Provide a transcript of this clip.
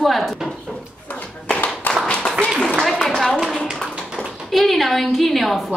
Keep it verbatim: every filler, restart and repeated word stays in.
Tu. Sisi tuweke kauli ili na wengine wafuate.